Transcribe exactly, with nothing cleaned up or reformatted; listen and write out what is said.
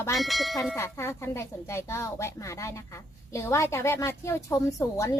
บ้านทุกๆท่านค่ะ ถ้าท่านใดสนใจก็แวะมาได้นะคะ หรือว่าจะแวะมาเที่ยวชมสวน